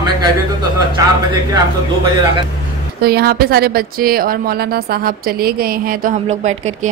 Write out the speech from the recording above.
मैं कह देता तो 4 बजे क्या, हम तो 2 बजे। तो यहाँ पे सारे बच्चे और मौलाना साहब चले गए हैं, तो हम लोग बैठ कर के।